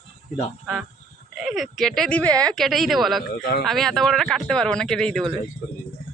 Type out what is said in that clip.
হ্যাঁ, কেটে দিবে, কেটে দিতে বলো। আমি এত বড়টা কাটতে পারবো না, কেটে দিতে বলবে। সাইজ করে দিবে।